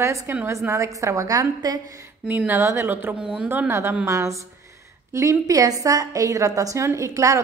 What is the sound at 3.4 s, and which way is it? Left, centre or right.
A woman's voice, right.